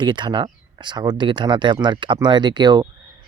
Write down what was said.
থানা, সাগরদিঘি থানাতে আপনার এদিকেও।